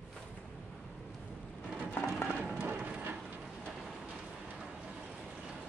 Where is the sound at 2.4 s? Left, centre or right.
Right.